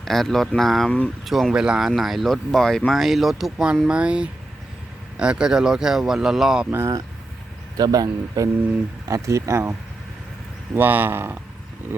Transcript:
แอดรดน้ำช่วงเวลาไหนรดบ่อยไหมรดทุกวันไหม แอดก็จะรดแค่วันละรอบนะฮะ จะแบ่งเป็นอาทิตย์เอา ว่า